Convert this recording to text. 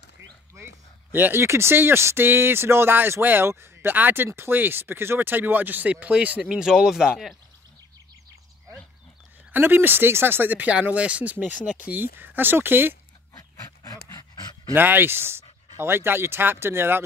Yeah, you can say your stays and all that as well, but add in place, because over time you want to just say place and it means all of that. Yeah. And there'll be mistakes, that's like the piano lessons, missing a key. That's okay. Nice. I like that you tapped in there, that was